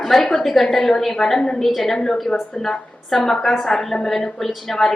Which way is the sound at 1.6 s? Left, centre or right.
Centre.